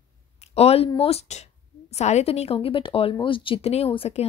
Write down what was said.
Almost सारे तो नहीं कहूँगी, बट ऑलमोस्ट जितने हो सके।